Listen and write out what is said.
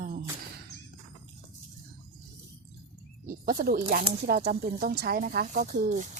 วัสดุอีกอย่างหนึ่งที่เราจำเป็นต้องใช้นะคะ ก็คือ